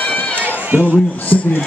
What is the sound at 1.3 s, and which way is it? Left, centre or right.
Speech, left.